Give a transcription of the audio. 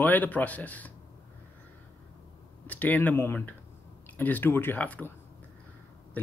Enjoy the process. Stay in the moment and just do what you have to. The